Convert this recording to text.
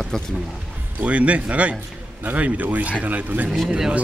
ったっていうのが。応援ね、長い、長い意味で応援していかないとね。